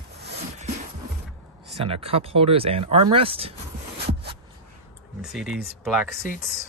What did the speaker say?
Center cup holders and armrest. You can see these black seats.